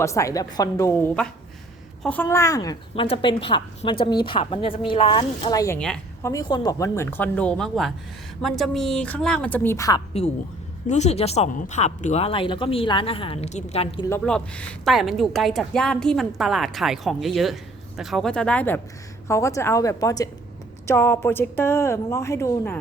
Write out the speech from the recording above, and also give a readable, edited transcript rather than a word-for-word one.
อาศัยแบบคอนโดปะ เพราะข้างล่างอ่ะ มันจะเป็นผับ มันจะมีผับ มันจะมีร้านอะไรอย่างเงี้ย เพราะมีคนบอกมันเหมือนคอนโดมากกว่า มันจะมีข้างล่างมันจะมีผับอยู่ รู้สึกจะสองผับหรือว่าอะไร แล้วก็มีร้านอาหารกินการกินรอบๆ แต่มันอยู่ไกลจากย่านที่มันตลาดขายของเยอะๆ แต่เขาก็จะได้แบบ เขาก็จะเอาแบบจอโปรเจคเตอร์มาล่อให้ดูหนัง